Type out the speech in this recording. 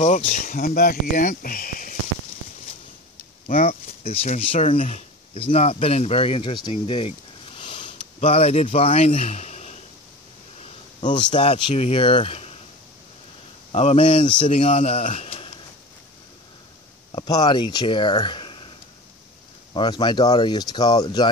Folks, I'm back again. Well, it's certain it's not been a very interesting dig, but I did find a little statue here of a man sitting on a potty chair, or as my daughter used to call it, the giant.